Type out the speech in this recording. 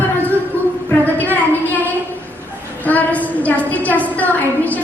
पण अजून खूप प्रगतीवर आलेली आहे, तर जास्तीत जास्त ॲडमिशन.